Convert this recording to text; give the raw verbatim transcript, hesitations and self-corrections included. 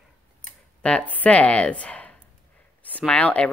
That says, smile every